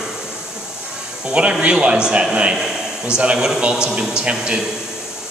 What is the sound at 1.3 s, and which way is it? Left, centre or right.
Speech, centre.